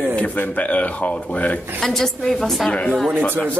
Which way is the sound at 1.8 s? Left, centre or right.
Centre.